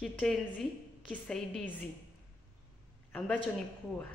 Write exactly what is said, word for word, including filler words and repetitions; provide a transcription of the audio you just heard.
Kitenzi kisaidizi ambacho ni kuwa.